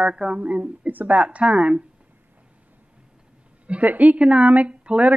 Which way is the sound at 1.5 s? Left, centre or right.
Right.